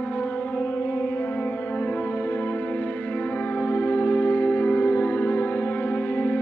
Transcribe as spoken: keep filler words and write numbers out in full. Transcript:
(no speech)